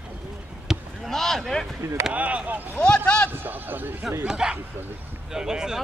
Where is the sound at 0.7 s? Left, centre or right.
Centre.